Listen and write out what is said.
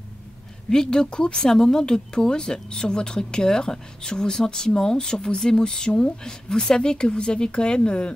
8 de coupe, c'est un moment de pause sur votre cœur, sur vos sentiments, sur vos émotions. Vous savez que vous avez quand même